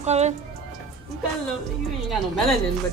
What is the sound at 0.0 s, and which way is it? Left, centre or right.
Speech, centre.